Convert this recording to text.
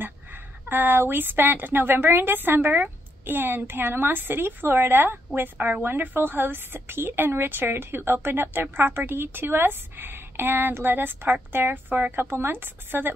We spent November and December in Panama City, Florida with our wonderful hosts, Pete and Richard, who opened up their property to us and let us park there for a couple months so that